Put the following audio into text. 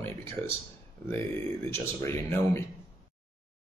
Me because they just already know me.